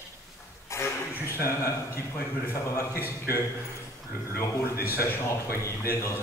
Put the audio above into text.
Juste un petit point que je voulais faire remarquer, c'est que le rôle des sachants, entre guillemets, dans